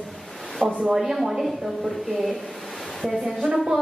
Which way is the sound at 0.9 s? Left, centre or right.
Centre.